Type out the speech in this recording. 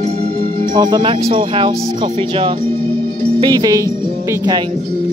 Of the Maxwell House coffee jar. BV, BK.